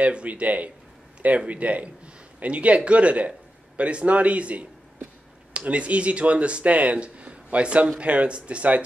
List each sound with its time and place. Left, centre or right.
0.0 s speech: right